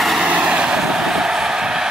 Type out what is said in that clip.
(no speech)